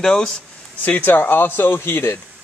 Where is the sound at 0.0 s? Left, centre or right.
Centre.